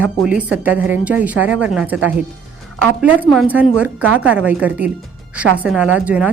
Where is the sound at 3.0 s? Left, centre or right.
Centre.